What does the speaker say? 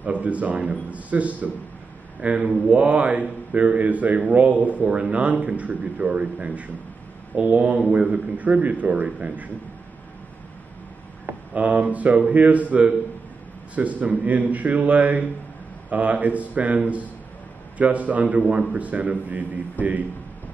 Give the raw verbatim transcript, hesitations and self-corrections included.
of design of the system, and why there is a role for a non-contributory pension along with a contributory pension. Um, so here's the system in Chile. Uh, it spends just under one percent of G D P.